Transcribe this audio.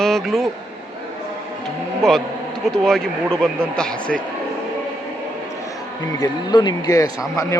ನಿಜವಾಗ್ಲೂ ತುಂಬ ಅದ್ಭುತವಾಗಿ ಮೂಡಿಬಂದಂಥ ಹಸೆ. ನಿಮಗೆಲ್ಲೂ ನಿಮಗೆ ಸಾಮಾನ್ಯ.